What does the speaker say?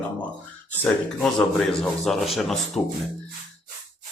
Все вікно забризгав, зараз ще наступне.